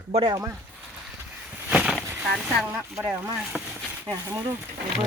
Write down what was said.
บ่ได้เอามา สารสั่งเนาะบ่ได้เอามา เนี่ยมึงดูเบอ